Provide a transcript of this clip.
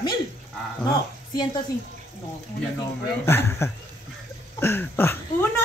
1000. Ah. No, 105. No, Bien, hombre. 1.50.